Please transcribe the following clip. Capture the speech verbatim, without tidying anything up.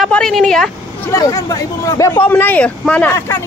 Laporin ini ya. Silakan Mbak Ibu melapor. B P O M na ya, mana? Silakan.